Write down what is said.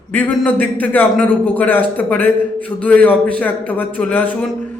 বিভিন্ন দিক থেকে আপনার উপকারে আসতে পারে। শুধু এই অফিসে একটাবার চলে আসুন।